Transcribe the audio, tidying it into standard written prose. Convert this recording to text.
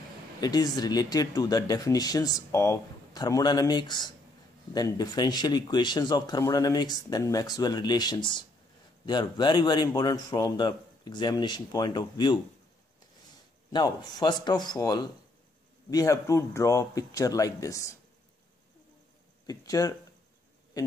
It is related to the definitions of thermodynamics, then differential equations of thermodynamics, then Maxwell relations. They are very, very important from the examination point of view. Now, first of all, we have to draw a picture like this. Picture in